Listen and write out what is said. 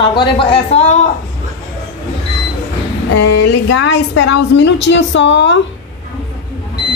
Agora é só ligar e esperar uns minutinhos só.